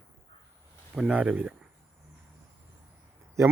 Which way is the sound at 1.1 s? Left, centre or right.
Right.